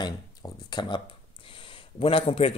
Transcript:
Or that come up. When I compared